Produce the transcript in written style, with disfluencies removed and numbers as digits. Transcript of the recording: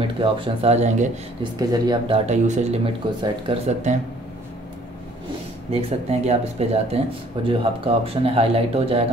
के ऑप्शंस आ जाएंगे, जिसके ज़रिए आप data usage limit को सेट कर सकते हैं। देख सकते हैं कि आप इस पर जाते हैं और जो हब का ऑप्शन है हाईलाइट हो जाएगा।